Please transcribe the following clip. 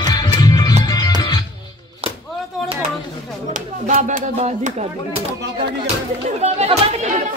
बाबा तो बात ही कर। बाबा की।